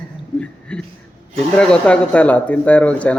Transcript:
ತಿಂದರೆ ಗೊತ್ತಾಗುತ್ತಲ್ಲ, ತಿಂತಾ ಇರುವಾಗ ಚೆನ್ನಾಗಿ.